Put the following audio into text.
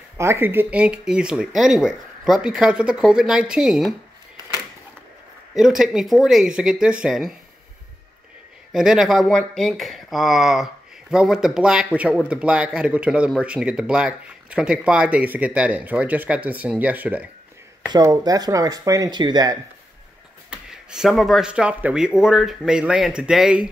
I could get ink easily anyway, but because of the COVID-19, it'll take me 4 days to get this in. And then if I want ink, if I want the black, which I ordered the black, I had to go to another merchant to get the black. It's going to take 5 days to get that in. So I just got this in yesterday. So that's what I'm explaining to you, that some of our stuff that we ordered may land today.